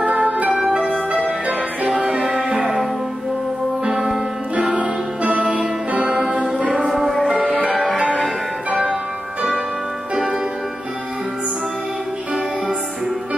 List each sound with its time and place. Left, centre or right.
0.0 s music: right
0.5 s music: centre
1.1 s music: right
1.9 s music: right
4.6 s music: right
7.7 s music: centre